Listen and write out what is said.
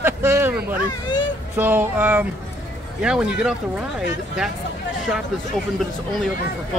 Hey, everybody. So, yeah, when you get off the ride, that shop is open, but it's only open for